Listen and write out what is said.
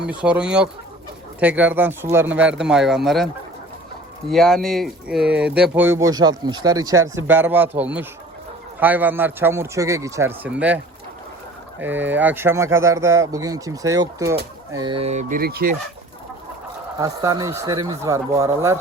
Bir sorun yok. Tekrardan sularını verdim hayvanların. Yani depoyu boşaltmışlar. İçerisi berbat olmuş. Hayvanlar çamur çökek içerisinde. Akşama kadar da bugün kimse yoktu. Bir iki hastane işlerimiz var bu aralar.